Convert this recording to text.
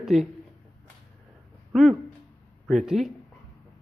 Pretty. Blue. Pretty.